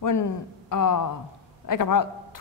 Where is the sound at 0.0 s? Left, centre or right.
Left.